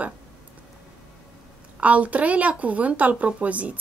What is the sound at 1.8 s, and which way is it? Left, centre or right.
A woman's voice, right.